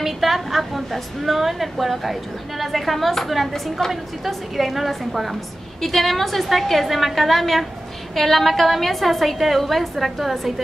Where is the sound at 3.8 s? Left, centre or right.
Centre.